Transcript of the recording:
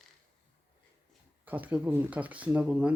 Katkısında bulunan.